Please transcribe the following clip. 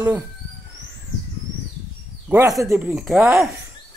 Gosta de brincar.